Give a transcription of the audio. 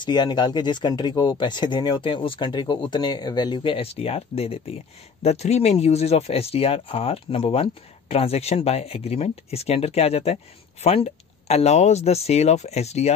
SDR निकाल के जिस कंट्री को पैसे देने होते हैं उस कंट्री को उतने वैल्यू के SDR दे देती है। The three main uses of SDR are, number one, transaction by agreement. इसके अंडर क्या आ जाता है? Fund allows the sale of SDR।